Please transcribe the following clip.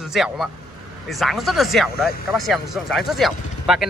Dẻo không ạ? Dáng nó rất là dẻo đấy, các bác xem dáng rất dẻo. Và cái